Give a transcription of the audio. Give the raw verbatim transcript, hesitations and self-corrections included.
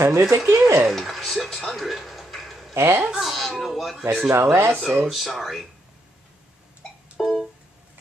Hundred again. Six hundred. S? You know what? There's no none of those. S's. Sorry.